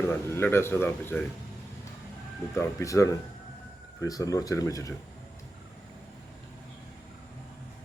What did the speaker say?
നല്ല ടേസ്റ്റാണ് തിളപ്പിച്ചാൽ. ഇത് തിളപ്പിച്ചതാണ്, ഫ്രീസറിൽ കുറച്ച് നേരം വെച്ചിട്ട്.